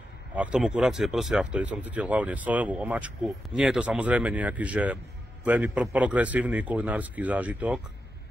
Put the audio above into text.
A k tomu kuracie prsia, v ktorej som cítil hlavne sojovú omáčku. Nie je to samozrejme nejaký, že veľmi progresívny kulinársky zážitok.